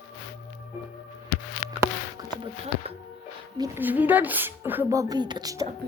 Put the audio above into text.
Tylko trzeba tak. Widać, widać? Chyba widać, tak.